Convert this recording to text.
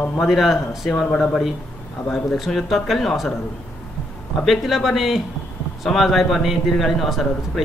मदिरा सेवनबाट बढी भएको देख्छौँ। यो तत्कालीन असरहरू, व्यक्तिलाई पर्ने, समाजलाई पर्ने दीर्घकालीन असरहरू थुप्रै।